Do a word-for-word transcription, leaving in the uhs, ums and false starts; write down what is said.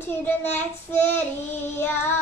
To the next video.